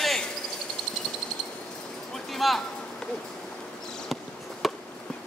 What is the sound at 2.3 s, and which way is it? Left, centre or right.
Speech, centre.